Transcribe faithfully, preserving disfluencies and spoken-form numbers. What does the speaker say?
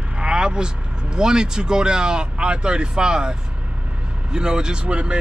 I was wanting to go down I thirty-five. You know, it just would have made